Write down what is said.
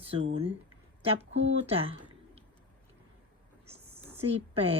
0 จับคู่จ้ะ 48